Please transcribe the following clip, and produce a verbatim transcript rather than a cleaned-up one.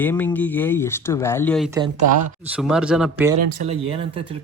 ಗೇಮಿಂಗಿಗೆ ಎಷ್ಟು ವ್ಯಾಲ್ಯೂ ಐತೆ ಅಂತ ಸುಮಾರು ಜನ ಪೇರೆಂಟ್ಸ್ ಎಲ್ಲ ಏನಂತ.